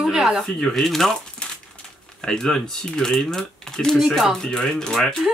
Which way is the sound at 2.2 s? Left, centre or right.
Centre.